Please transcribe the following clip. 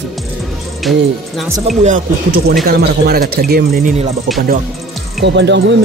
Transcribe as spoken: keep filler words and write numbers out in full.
Eh. Na sababu ya kuto kuonekana mara kwa mara katika game ni nini labda kwa upande wako? Kwa upande wangu mimi.